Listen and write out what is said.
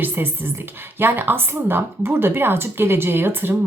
Sessizlik. Yani aslında burada birazcık geleceğe yatırım.